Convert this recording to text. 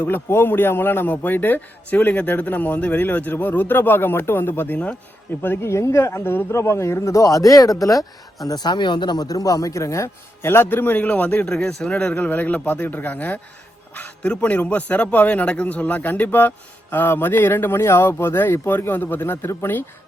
அதுக்குள்ளே போக முடியாமலாம் நம்ம போயிட்டு சிவலிங்கத்தை எடுத்து நம்ம வந்து வெளியில் வச்சிருப்போம். ருத்ரபாகம் மட்டும் வந்து பார்த்திங்கன்னா இப்போதைக்கு எங்கே அந்த ருத்ரபாகம் இருந்ததோ அதே இடத்துல அந்த சாமியை வந்து நம்ம திரும்ப அமைக்கிறோங்க. எல்லா திருமணிகளும் வந்துக்கிட்டு இருக்கு. சிவனடியார்கள் வேலைகளை பார்த்துக்கிட்டு இருக்காங்க. திருப்பணி ரொம்ப சிறப்பாகவே நடக்குதுன்னு சொல்லலாம். கண்டிப்பாக மதியம் 2 மணி ஆக போகுது. இப்போ வரைக்கும் வந்து பார்த்திங்கன்னா திருப்பணி